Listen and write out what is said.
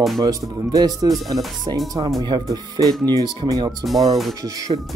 Most of the investors, and at the same time we have the Fed news coming out tomorrow, which should